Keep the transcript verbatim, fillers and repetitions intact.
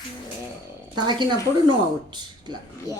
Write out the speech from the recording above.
తాకినప్పుడు నువ్వు అవుట్ ఇట్లా.